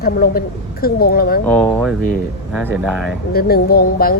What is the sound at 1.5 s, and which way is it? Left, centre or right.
Speech, centre.